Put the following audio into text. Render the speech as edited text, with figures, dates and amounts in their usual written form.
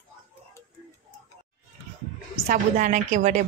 साबूदाना के वड़े।